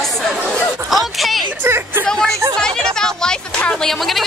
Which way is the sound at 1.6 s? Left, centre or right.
Right.